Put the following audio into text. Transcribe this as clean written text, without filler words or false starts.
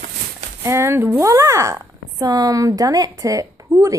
And voila! Some Danette pudding.